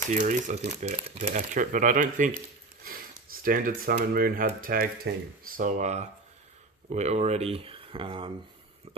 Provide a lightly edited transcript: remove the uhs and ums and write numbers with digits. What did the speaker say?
Series. I think they're accurate, but I don't think Standard Sun and Moon had tag team, so we're already a